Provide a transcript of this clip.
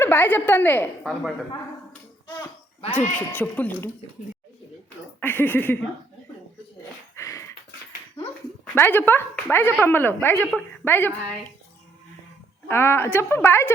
Bye చెప్తుంది. చూడు, చెప్పులు చూడు. బాయ్ చెప్పు, బాయ్ చెప్పు అమ్మలు, బాయ్ చెప్పు, బాయ్ చెప్పు. చెప్పు, బాయ్.